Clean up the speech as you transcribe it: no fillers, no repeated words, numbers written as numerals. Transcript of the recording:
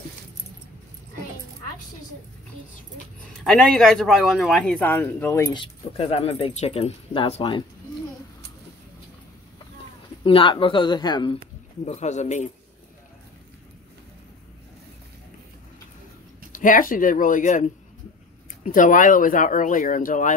I mean, actually, I know you guys are probably wondering why he's on the leash. Because I'm a big chicken. That's why. Not because of him. Because of me. He actually did really good. Delilah was out earlier, and Delilah